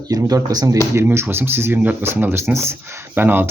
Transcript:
24 basım değil, 23 basım. Siz 24 basımını alırsınız. Ben aldım.